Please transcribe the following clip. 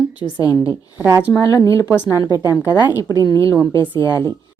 చూసేయండి. రాజ్మాలో నీళ్లు పోసి నానబెట్టాం కదా, ఇప్పుడు ఈ నీళ్ళు వంపేసేయాలి.